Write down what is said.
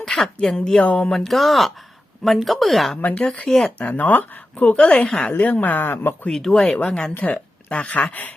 ถักอย่างเดียวมันก็เบื่อมันก็เครียดนะเนาะครูก็เลยหาเรื่องมาคุยด้วยว่างั้นเถอะนะคะ